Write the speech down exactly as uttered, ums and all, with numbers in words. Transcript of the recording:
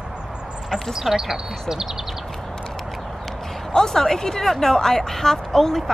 I've just had a Capri Sun. Also, if you do not know, I have OnlyFans.